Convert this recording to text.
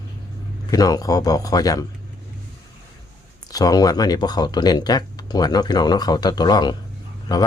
พี่น้องขอบอกขอย้ำสองงวดมานี่พวกเขาตัวเน้นแจ็คงวดเนาะพี่น้องเนาะเขาตัดตัวร่อง